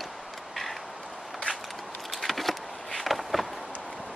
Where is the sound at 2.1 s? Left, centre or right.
Centre.